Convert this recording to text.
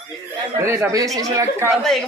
Dili, nabilis sila ka.